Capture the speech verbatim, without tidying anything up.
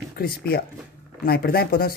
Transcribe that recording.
கிறிஸ்பியாக. நான் இப்படி தான் எப்போதும்.